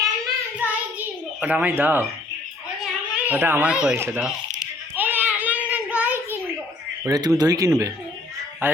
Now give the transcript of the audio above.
ওটা আমায় দাও, ওটা আমার পয়সা দাও। ওটা তুমি দই কিনবে? আর।